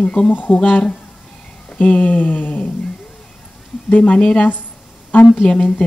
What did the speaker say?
En cómo jugar de maneras ampliamente.